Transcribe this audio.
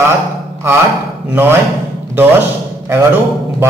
7, 8, 9, 10, 11,